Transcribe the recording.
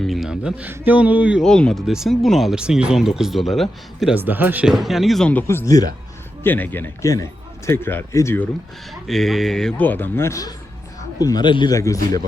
Minnan'dan. Ya onu olmadı desin, bunu alırsın 119 dolara. Biraz daha şey, yani 119 lira. Gene gene gene tekrar ediyorum. Bu adamlar bunlara lira gözüyle.